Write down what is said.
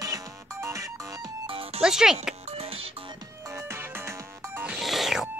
Let's drink.